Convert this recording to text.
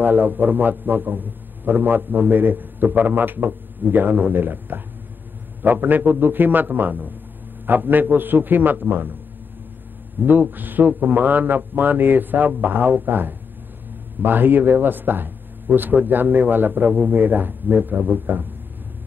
वाला परमात्मा का हूं, परमात्मा मेरे, तो परमात्मा ज्ञान होने लगता है। तो अपने को दुखी मत मानो, अपने को सुखी मत मानो। दुख सुख मान अपमान ये सब भाव का है, बाह्य व्यवस्था है। उसको जानने वाला प्रभु मेरा है, मैं प्रभु का हूं।